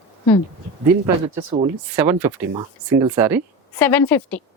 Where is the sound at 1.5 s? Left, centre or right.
Centre.